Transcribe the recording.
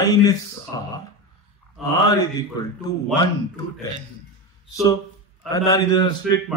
Minus r, r is equal to 1 to 10. So ನಾನು ಇದನ್ನು split.